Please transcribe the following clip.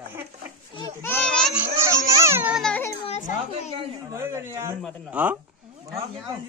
हँ?